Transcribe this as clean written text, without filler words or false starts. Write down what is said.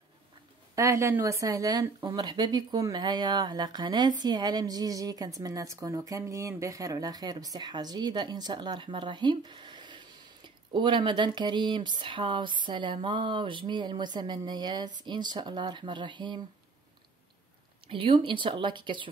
أهلا وسهلا ومرحبا بكم معايا على قناتي عالم جيجي. كنتمنى تكونوا كاملين بخير وعلى خير بصحة جيدة ان شاء الله الرحمن الرحيم، ورمضان كريم بالصحة والسلامة وجميع المتمنيات ان شاء الله الرحمن الرحيم. اليوم ان شاء الله كي كتشوفوا.